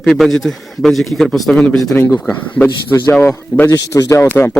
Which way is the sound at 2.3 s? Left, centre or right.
Left.